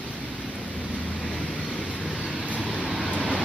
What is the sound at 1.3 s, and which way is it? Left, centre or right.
Vehicle, centre.